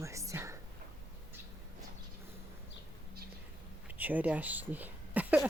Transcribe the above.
Ось. Вчорашній.